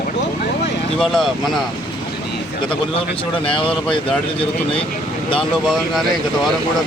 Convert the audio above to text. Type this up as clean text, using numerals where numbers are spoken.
ఇవాళ మన గత కొన్ని రోజుల నుంచి కూడా న్యాయవాదులపై దాడులు జరుగుతున్నాయి. దానిలో భాగంగానే గత వారం కూడా.